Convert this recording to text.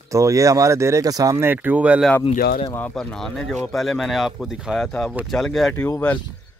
तो ये हमारे डेरे के सामने एक ट्यूबवेल है, आप जा रहे हैं वहाँ पर नहाने, जो पहले मैंने आपको दिखाया था वो चल गया ट्यूबवेल।